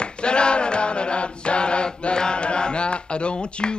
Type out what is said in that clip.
Now, don't you